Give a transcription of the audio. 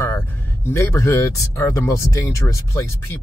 Neighborhoods are the most dangerous place people.